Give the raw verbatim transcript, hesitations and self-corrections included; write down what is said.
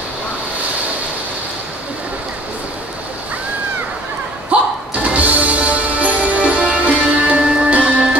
はっ。